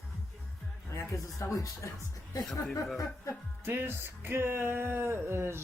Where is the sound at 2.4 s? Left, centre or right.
Centre.